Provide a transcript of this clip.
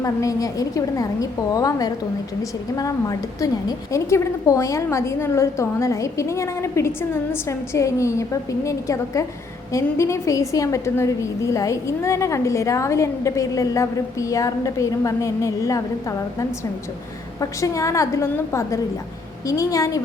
പറഞ്ഞു കഴിഞ്ഞാൽ എനിക്കിവിടുന്ന് ഇറങ്ങി പോവാൻ വരെ തോന്നിയിട്ടുണ്ട്. ശരിക്കും പറഞ്ഞാൽ മടുത്തു ഞാൻ. എനിക്കിവിടുന്ന് പോയാൽ മതി എന്നുള്ളൊരു തോന്നലായി. പിന്നെ ഞാനങ്ങനെ പിടിച്ച് നിന്ന് ശ്രമിച്ചു കഴിഞ്ഞപ്പോൾ പിന്നെ എനിക്കതൊക്കെ എന്തിനേയും ഫേസ് ചെയ്യാൻ പറ്റുന്ന ഒരു രീതിയിലായി. ഇന്ന് തന്നെ കണ്ടില്ലേ, രാവിലെ എന്റെ പേരിൽ എല്ലാവരും PR-ന്റെ പേരും പറഞ്ഞ് എന്നെ എല്ലാവരും തളർത്താൻ ശ്രമിച്ചു. പക്ഷെ ഞാൻ അതിലൊന്നും പതറില്ല. ഇനി ഞാൻ.